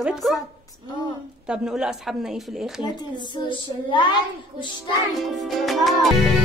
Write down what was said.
عجبتكم؟ طب نقول لاصحابنا إيه في الآخر؟ ما تنسوش ال like واشتركوا في القناة.